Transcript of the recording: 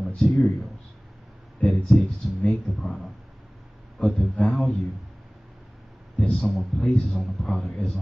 Materials that it takes to make the product, but the value that someone places on the product as a